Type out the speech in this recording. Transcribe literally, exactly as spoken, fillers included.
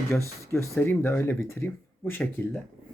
Gö- göstereyim de öyle bitireyim. Bu şekilde.